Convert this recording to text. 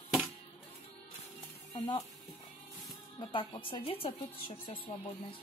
Она вот так вот садится, тут еще все свободно.